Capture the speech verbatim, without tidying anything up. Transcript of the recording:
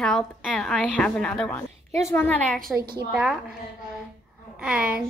Help, and I have another one. Here's one that I actually keep out, and.